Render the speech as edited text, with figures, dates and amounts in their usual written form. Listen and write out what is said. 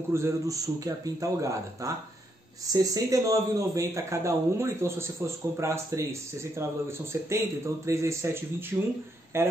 Cruzeiro do Sul, que é a Pinta Algada, tá? R$ 69,90 cada uma, então se você fosse comprar as três, R$ 69,90 são 70, então 3 vezes 7, 21, era